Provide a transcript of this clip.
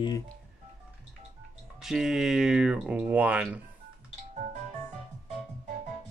G1.